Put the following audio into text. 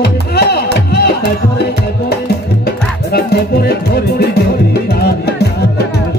রাস্তায় পড়ে ধরবি যদি।